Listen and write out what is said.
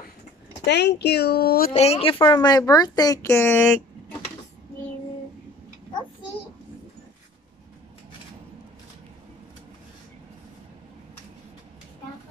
Thank you. Thank you for my birthday cake. Coffee.